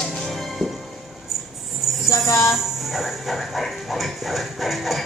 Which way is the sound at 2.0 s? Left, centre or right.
Left.